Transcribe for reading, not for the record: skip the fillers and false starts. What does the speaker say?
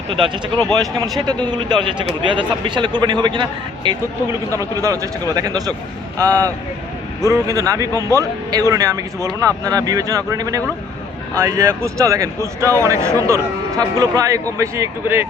দেওয়ার চেষ্টা করবো, বয়স কেমন সেই তথ্যগুলো দেওয়ার চেষ্টা করবো, 2026 সালে কোরবানি হবে কিনা এই তথ্যগুলো কিন্তু আমরা তুলে ধরার চেষ্টা করবো। দেখেন দর্শক, গরুর কিন্তু নাভি কম্বল, এগুলো নিয়ে আমি কিছু বলবো না, আপনারা বিবেচনা করে নেবেন এগুলো। আর এই যে কুচটাও দেখেন, কুচটাও অনেক সুন্দর, সবগুলো প্রায় কম বেশি একটু করে।